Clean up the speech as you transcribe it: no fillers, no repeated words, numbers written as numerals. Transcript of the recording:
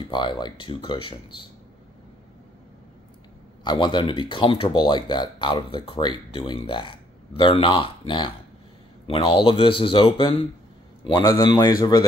Like two cushions. I want them to be comfortable like that out of the crate doing that. They're not now. When all of this is open, one of them lays over there.